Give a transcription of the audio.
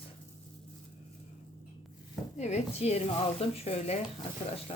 Evet, ciğerimi aldım şöyle arkadaşlar.